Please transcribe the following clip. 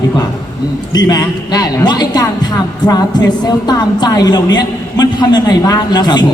ดีกว่า ดีไหม ได้เลยครับ ว่าไอการทำ craft pretzel ตามใจเราเนี้ยมันทำยังไงบ้างแล้วสิ่ง